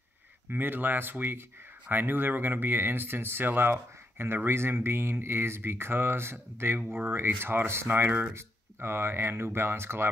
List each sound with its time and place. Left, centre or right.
0.5 s speech: right